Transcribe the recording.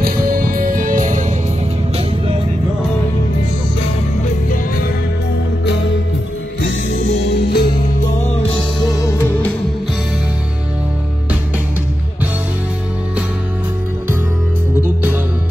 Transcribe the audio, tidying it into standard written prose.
Onko tuttu laulu?